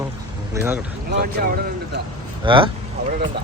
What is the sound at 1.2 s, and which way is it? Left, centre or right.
Speech, right.